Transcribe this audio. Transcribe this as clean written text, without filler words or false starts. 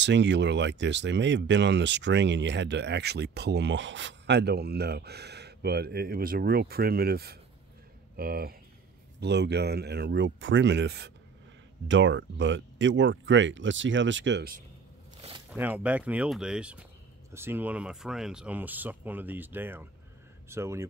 Singular like this. They may have been on the string and you had to actually pull them off. I don't know. But it was a real primitive blowgun and a real primitive dart, but it worked great. Let's see how this goes. Now, back in the old days, I seen one of my friends almost suck one of these down. So when you